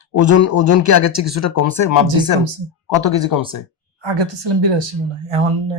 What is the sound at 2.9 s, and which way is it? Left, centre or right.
Speech, centre.